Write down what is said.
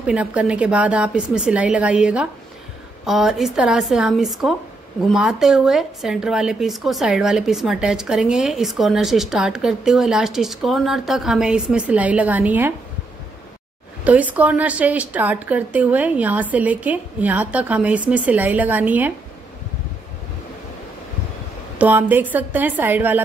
Pin up करने के बाद आप इसमें सिलाई लगाइएगा और इस तरह से हम इसको घुमाते हुए सेंटर वाले पीस को साइड वाले पीस में अटैच करेंगे। इस कॉर्नर से स्टार्ट करते हुए लास्ट इस कॉर्नर तक हमें इसमें सिलाई लगानी है। तो इस कॉर्नर से स्टार्ट करते हुए यहाँ से लेके यहाँ तक हमें इसमें सिलाई लगानी है। तो आप देख सकते हैं साइड वाला